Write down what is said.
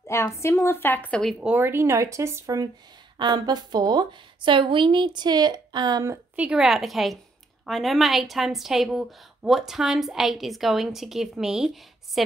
our similar facts that we've already noticed from before. So we need to figure out, okay, I know my 8 times table. What times 8 is going to give me